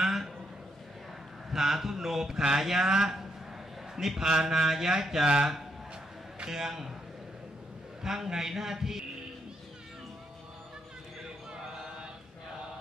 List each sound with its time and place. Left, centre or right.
0.0 s a sound: centre
1.5 s a man's voice: centre
6.5 s a man's voice: centre
8.0 s a man's voice: centre